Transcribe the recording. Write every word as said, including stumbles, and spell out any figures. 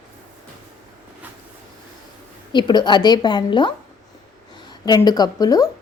ఇప్పుడు అదే ప్యాన్లో రెండు కప్పులు.